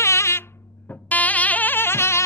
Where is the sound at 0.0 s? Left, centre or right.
Left.